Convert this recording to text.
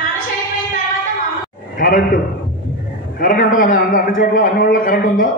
Current ఉంటుంది అన్ని చోట్ల, అన్ని వాళ్ళ కరెంటు ఉందా?